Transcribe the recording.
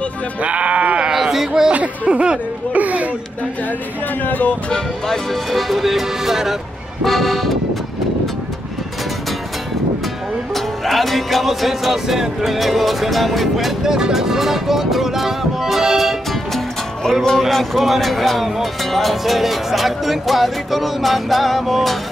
Ah. Sí, güey. Radicamos en South Centro, el negocio anda muy fuerte, esta zona controlamos. Polvo blanco manejamos, para ser exacto en cuadrito los mandamos.